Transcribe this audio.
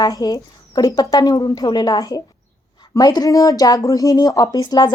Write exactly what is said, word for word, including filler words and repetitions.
आहे, कढीपत्ता निवडून ठेवलेला आहे. मैत्रिणी, ज्या गृहिणी ऑफिसला.